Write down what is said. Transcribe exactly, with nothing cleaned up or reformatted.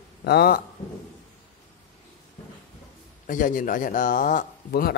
Đó. Bây giờ nhìn rõ chưa? Đó, vẫn hoạt.